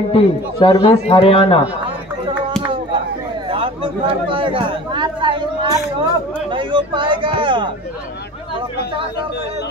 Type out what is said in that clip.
Service Haryana. नहीं हो पाएगा।